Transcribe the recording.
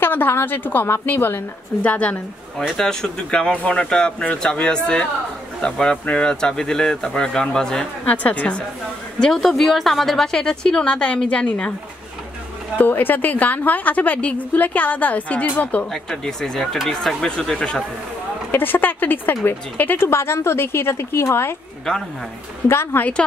আমার ধারণাটা একটু কম, আপনিই বলেন যা জানেন। এটা শুধু গ্রামোফোন, এটা আপনার চাবি আছে, তারপর আপনারা চাবি দিলে তারপর গান বাজে। আচ্ছা আচ্ছা, যেহেতু ভিউয়ার্স আমাদের বাসায় এটা ছিল না তাই আমি জানি না। তো এটাতে গান হয়। আচ্ছা ভাই, ডিস্কগুলো কি আলাদা সিডির মতো? একটা ডিস্ক, এই যে একটা ডিস্ক থাকবে শুধু এটার সাথে। এটার সাথে একটা ডিস্ক থাকবে। এটা একটু বাজান তো দেখি এটাতে কি হয়। গান হয়। গান হয়। এটা।